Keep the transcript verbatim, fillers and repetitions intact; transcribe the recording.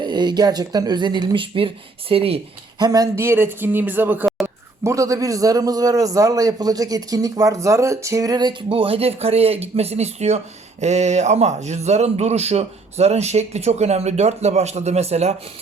Gerçekten özenilmiş bir seri. Hemen diğer etkinliğimize bakalım. Burada da bir zarımız var ve zarla yapılacak etkinlik var. Zarı çevirerek bu hedef kareye gitmesini istiyor. Ee, ama zarın duruşu, zarın şekli çok önemli. dört ile başladı mesela.